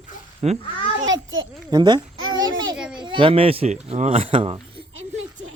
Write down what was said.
ഉം? എന്ത്? രമേശ്. ആ.